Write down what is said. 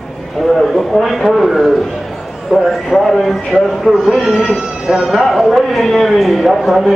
The Oinkers back trotting Chester B and not waiting any up on the